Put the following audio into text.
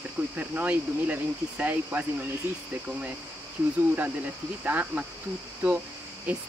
Per cui per noi il 2026 quasi non esiste come chiusura delle attività, ma tutto è